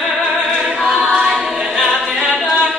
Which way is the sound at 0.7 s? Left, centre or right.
Centre.